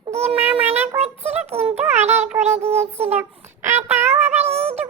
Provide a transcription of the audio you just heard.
দিয়ে মা মানা করছিল, কিন্তু অর্ডার করে দিয়েছিল। আর তাও আবার এইটুকু।